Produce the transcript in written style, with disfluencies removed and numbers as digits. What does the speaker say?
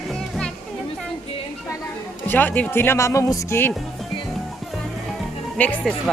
Schau, die Tina Mama muss gehen. Nächstes Mal.